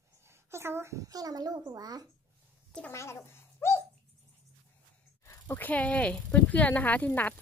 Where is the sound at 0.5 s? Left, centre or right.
Right.